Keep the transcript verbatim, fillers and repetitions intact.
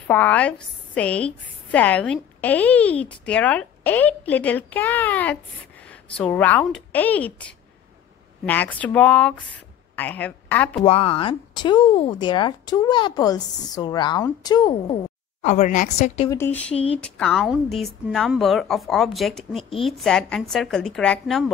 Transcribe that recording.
Five, six, seven, eight. There are eight little cats. So round eight. Next box, I have apple. One, two. There are two apples. So round two. Our next activity sheet, count this number of objects in each set and circle the correct number.